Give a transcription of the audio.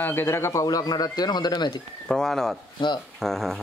ගෙදරක පවුලක් නඩත්තු වෙන හොඳටම ඇති. ප්‍රමාණවත්. ඔව්. හා හා.